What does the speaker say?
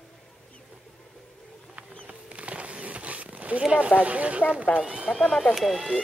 ビブナンバー13番中俣選手。